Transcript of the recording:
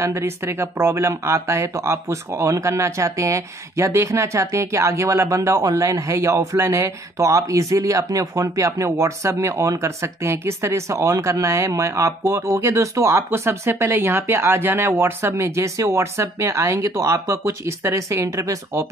अंदर इस तरह का प्रॉब्लम आता है तो आप उसको ऑन करना चाहते हैं या देखना चाहते हैं कि आगे वाला बंदा ऑनलाइन है या ऑफलाइन है, तो आप इजीली अपने फ़ोन पे अपने व्हाट्सएप में ऑन कर सकते हैं। किस तरह से ऑन करना है मैं आपको, तो ओके दोस्तों, आपको सबसे पहले यहाँ पे आ जाना है व्हाट्सएप में। जैसे व्हाट्सएप में आएंगे तो आपका कुछ इस तरह से इंटरफेस ओपन।